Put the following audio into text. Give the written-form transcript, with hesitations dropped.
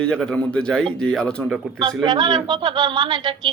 জায়গাটার মধ্যে যাই, যে আলোচনাটা করতেছিলেন। ফেরারের কথাটার মানেটা কি?